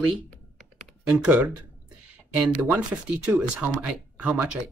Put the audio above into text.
Incurred, and the 152 is how much I